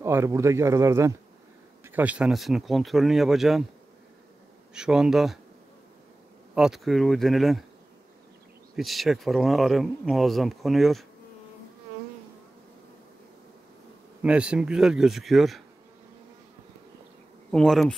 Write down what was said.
Buradaki arılardan birkaç tanesinin kontrolünü yapacağım. Şu anda at kuyruğu denilen bir çiçek var. Ona arı muazzam konuyor. Mevsim güzel gözüküyor. Umarım.